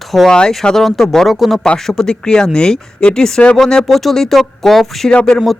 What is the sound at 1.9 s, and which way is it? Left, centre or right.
Speech, centre.